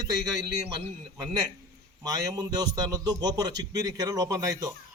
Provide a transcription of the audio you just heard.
ಈಗ ಇಲ್ಲಿ ಮೊನ್ನೆ ಮಾಯಮ್ಮನ ದೇವಸ್ಥಾನದ್ದು ಗೋಪುರ ಚಿಕ್ಕಬೀರಿ ಕೆರೆಯಲ್ಲಿ ಓಪನ್ ಆಯಿತು.